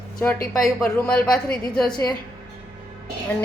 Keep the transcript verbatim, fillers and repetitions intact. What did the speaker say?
જો ટીપાઈ ઉપર રૂમાલ પાથરી દીધો છે. અને.